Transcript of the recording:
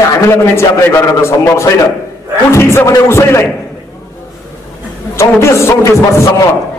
हामीलाई पनि च्याप्ने गरेर त सम्भव छैन। ऊ ठिक छ भने उसैलाई 34 वर्षसम्म।